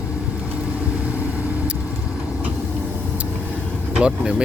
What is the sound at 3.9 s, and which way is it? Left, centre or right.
Speech, centre.